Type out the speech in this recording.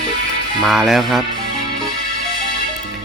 มาแล้วครับ